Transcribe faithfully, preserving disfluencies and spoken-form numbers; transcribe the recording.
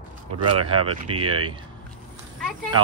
Would rather have it be a